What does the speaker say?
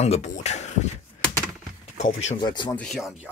Angebot. Die kaufe ich schon seit 20 Jahren, die.